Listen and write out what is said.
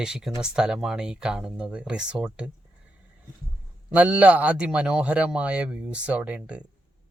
ഉദ്ദേശിക്കുന്ന സ്ഥലമാണ് ഈ കാണുന്നത്. റിസോർട്ട്. നല്ല അതിമനോഹരമായ വ്യൂസ് അവിടെയുണ്ട്.